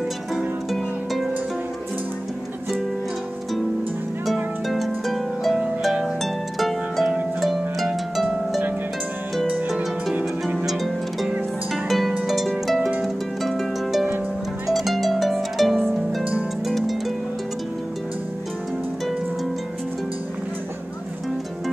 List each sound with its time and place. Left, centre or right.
0.7 s harp: centre
4.6 s harp: centre
10.6 s harp: centre